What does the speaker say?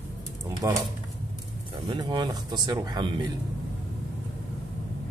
انضرب. فمن هون اختصر وحمل.